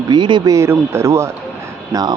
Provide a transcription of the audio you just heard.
வீடு பேரும் தருவார்.